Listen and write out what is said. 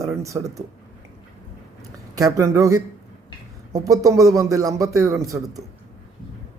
Runs എടുത്തു. Captain Rohit 39 പന്തിൽ 57 runs എടുത്തു.